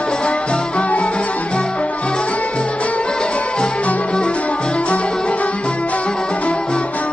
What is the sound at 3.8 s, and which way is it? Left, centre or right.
Music, left.